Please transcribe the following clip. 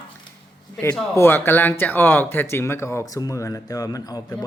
เห็ดปวกกำลังจะออก แท้จริงมันก็ออกซุมื้อแหละ แต่ว่ามันออกแต่บ่